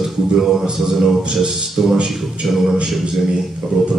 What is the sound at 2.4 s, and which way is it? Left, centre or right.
Speech, centre.